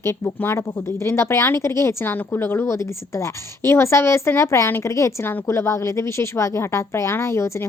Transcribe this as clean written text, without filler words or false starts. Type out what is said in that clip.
Ticket book ಮಾಡಬಹುದು. ಇದರಿಂದ ಪ್ರಯಾಣಿಕರಿಗೆ ಹೆಚ್ಚಿನ ಅನುಕೂಲಗಳು ಒದಗಿಸುತ್ತದೆ. ಈ ಹೊಸ ವ್ಯವಸ್ಥೆಯಿಂದ ಪ್ರಯಾಣಿಕರಿಗೆ ಹೆಚ್ಚಿನ ಅನುಕೂಲವಾಗಲಿದೆ. ವಿಶೇಷವಾಗಿ ಹಠಾತ್ ಪ್ರಯಾಣ ಯೋಜನೆ.